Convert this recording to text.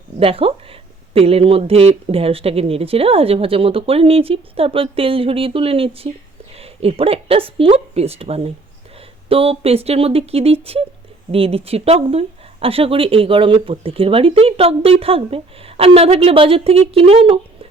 দেখো, তেলের মধ্যে ঢ্যাঁড়সটাকে নেড়ে চেড়ে ভাজা ভাজা মতো করে নিয়েছি, তারপর তেল ঝরিয়ে তুলে নিচ্ছি। এরপর একটা স্মুথ পেস্ট বানাই। তো পেস্টের মধ্যে কি দিচ্ছি? দিয়ে দিচ্ছি টক দই। আশা করি এই গরমে প্রত্যেকের বাড়িতেই টক দই থাকবে, আর না থাকলে বাজার থেকে কিনে আনো।